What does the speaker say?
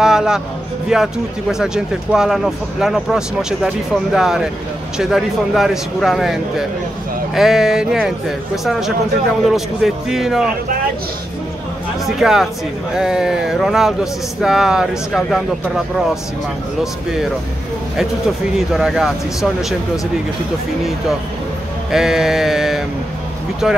Via tutti questa gente qua, l'anno prossimo c'è da rifondare sicuramente. E niente, quest'anno ci accontentiamo dello scudettino. Sti cazzi, Ronaldo si sta riscaldando per la prossima, lo spero. È tutto finito ragazzi, il sogno Champions League è tutto finito. Vittoria.